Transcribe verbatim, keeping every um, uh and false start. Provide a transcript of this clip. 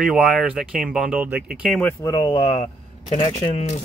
Three wires that came bundled. It came with little uh, connections.